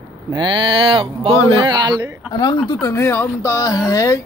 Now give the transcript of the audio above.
Ne, bau le ali. Anang tu tang he am ta he.